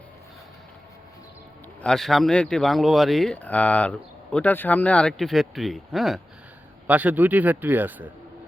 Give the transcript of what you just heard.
আর সামনে একটি বাংলো বাড়ি, আর ওটার সামনে আরেকটি ফ্যাক্টরি। হ্যাঁ, পাশে দুইটি ফ্যাক্টরি আছে।